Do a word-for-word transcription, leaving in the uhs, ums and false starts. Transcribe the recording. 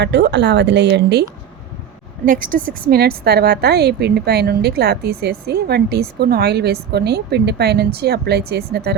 పాటు అలా వదిలేయండి. Next six minutes తర్వాత ఈ పిండి పై నుండి క్లాత్ తీసేసి one tea spoon oil వేసుకొని పిండి పై నుంచి అప్లై చేసిన తర్వాత.